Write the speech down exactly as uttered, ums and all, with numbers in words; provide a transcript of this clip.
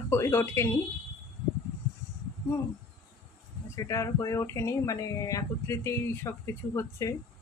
হয়ে ওঠেনি। হুম, সেটা আর হয়ে ওঠেনি, মানে একত্রিতেই সব কিছু হচ্ছে।